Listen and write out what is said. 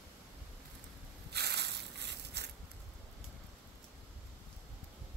(no speech)